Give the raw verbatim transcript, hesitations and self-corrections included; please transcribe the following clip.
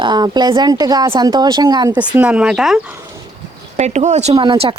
ప్లెజెంట్గా సంతోషంగా అనిపిస్తుంది అనమాట. పెట్టుకోవచ్చు మనం చక్కగా.